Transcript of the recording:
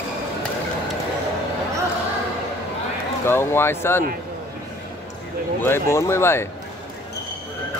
Cầu ngoài sân. 14-17.